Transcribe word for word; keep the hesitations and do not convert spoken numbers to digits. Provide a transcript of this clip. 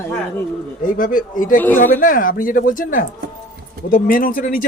এইভাবে। এইটা কি হবে না, আপনি যেটা বলছেন না, ও তো মেন অংশটা নিচে।